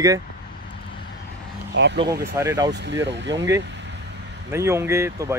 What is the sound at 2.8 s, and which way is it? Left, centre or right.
Speech, right.